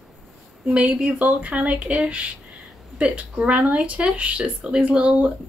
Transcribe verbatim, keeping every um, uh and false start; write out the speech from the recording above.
Maybe volcanic-ish, bit granite-ish. It's got these little